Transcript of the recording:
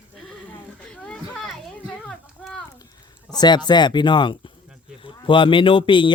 แซ่บๆ พี่น้อง เพราะว่าเมนูปิ้ง